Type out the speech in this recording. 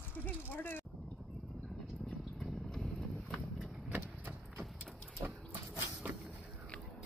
Where do?